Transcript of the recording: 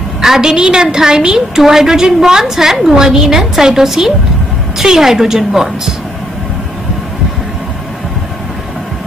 Adenine and thymine, 2 hydrogen bonds, and guanine and cytosine, 3 hydrogen bonds.